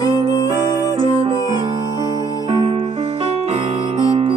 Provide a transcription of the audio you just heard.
ভেঙে যাবে। ভেঙে।